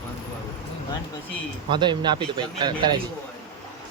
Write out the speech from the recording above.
અને પછી વાંધો એમને આપી દો ભાઈ, કરાવી દે. હોય.